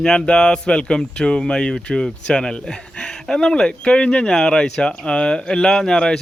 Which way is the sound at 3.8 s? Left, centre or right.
Left.